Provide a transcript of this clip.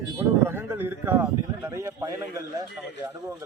இவ்வளவு ரகங்கள் இருக்கா அப்படின்னு நிறைய பயணங்கள்ல நமக்கு அனுபவங்கள்.